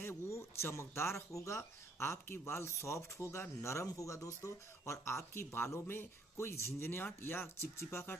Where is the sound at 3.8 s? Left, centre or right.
Left.